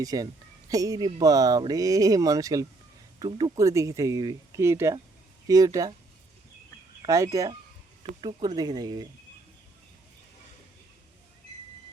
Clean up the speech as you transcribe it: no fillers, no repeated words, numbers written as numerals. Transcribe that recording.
দিয়েছেন। এই রে বাপ রে, মানুষ খালি টুকটুক করে দেখে থাকিবে, কে এটা, কে ওটা, কাইটা, টুকটুক করে দেখে থাকিবে।